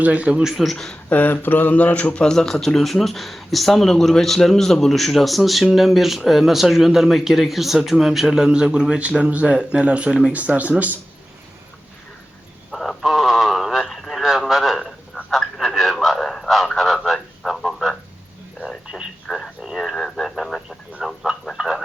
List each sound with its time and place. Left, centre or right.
0.0 s speech: right
0.4 s speech: centre
1.1 s speech: left
2.2 s speech: centre; by 10.9 s right
12.7 s radio: centre
19.3 s a sound: centre
19.7 s radio: centre
21.0 s a sound: centre